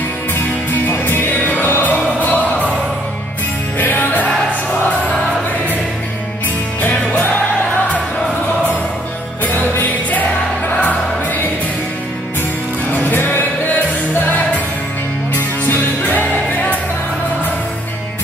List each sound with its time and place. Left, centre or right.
0.8 s music: left
3.7 s music: left
6.8 s music: left
9.4 s music: left
12.9 s music: left
16.0 s music: left